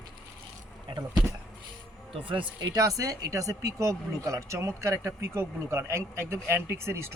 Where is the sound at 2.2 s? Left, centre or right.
Right.